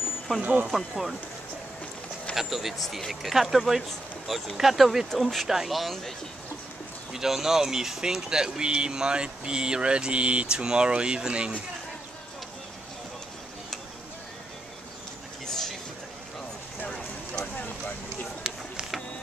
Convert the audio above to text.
Von wo von Polen? Katowice, die Ecke. Katowice, Katowice umsteigen. Long. We don't know. We think that we might be ready tomorrow evening.